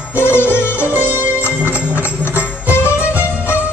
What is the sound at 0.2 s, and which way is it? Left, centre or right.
Music, left.